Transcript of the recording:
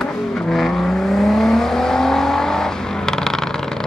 (no speech)